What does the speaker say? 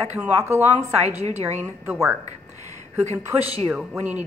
That can walk alongside you during the work, who can push you when you need.